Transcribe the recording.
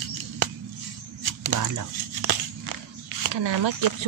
บานแล้ว ขนาดมาเก็บ